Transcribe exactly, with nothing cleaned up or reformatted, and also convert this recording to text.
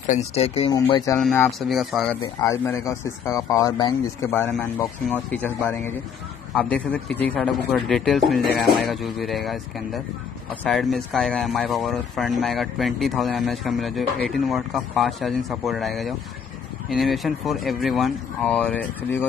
Friends, take Mumbai channel में आप सभी का स्वागत है। आज मैं लेकर सिस्का का पावर बैंक, जिसके बारे में अनबॉक्सिंग और फीचर्स बारे में आप देख सकते हैं। पीछे की साइड आपको पूरा डिटेल्स मिल जाएगा एम आई का जो भी रहेगा इसके अंदर, और साइड में इसका आएगा एम आई पावर, और फ्रंट में आएगा twenty thousand M H का मिला, जो एटीन what का fast charging support आएगा, जो innovation for every one. और सभी को।